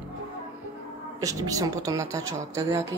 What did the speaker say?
Ešte by som potom natáčal, ak tak.